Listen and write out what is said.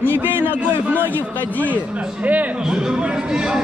Не бей ногой, в ноги входи.